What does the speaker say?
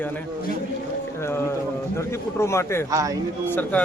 અને ધરતીપુત્રો માટે સરકાર.